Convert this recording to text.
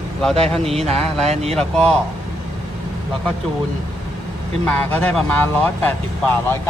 เราได้เท่านี้นะ และอันนี้เราก็จูนขึ้นมาก็ได้ประมาณ 180 กว่า